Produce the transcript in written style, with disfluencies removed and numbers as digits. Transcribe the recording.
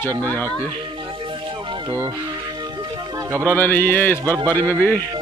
झरने यहाँ के। तो घबराना नहीं है इस बर्फबारी में भी।